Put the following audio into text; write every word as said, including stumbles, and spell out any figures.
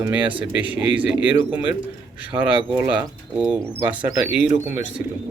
মেয়ে আছে বেশি। এই যে এরকমের সারা গলা ও বাচ্চাটা এই রকমের ছিল।